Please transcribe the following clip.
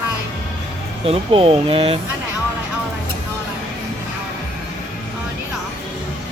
อะไร แต่ลูกโป่งไง อันไหนเอาอะไรเอาอะไรเอาอะไรเอาอะไรเอาอันนี้เหรอ?